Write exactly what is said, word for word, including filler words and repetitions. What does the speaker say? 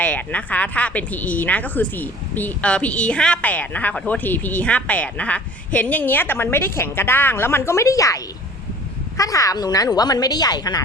ด นะคะ ถ้าเป็น PE นะก็คือ สี่ P เอ่อ PE ห้าสิบแปด นะคะ ขอโทษที PE ห้าสิบแปด นะคะ เห็นอย่างเงี้ยแต่มันไม่ได้แข็งกระด้าง แล้วมันก็ไม่ได้ใหญ่ ถ้าถามหนูนะ หนูว่ามันไม่ได้ใหญ่ขนาด